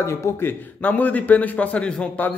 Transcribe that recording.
Por quê? Na muda de pena os passarinhos vão estar